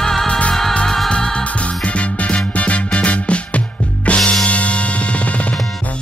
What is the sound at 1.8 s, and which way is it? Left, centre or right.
Music, left.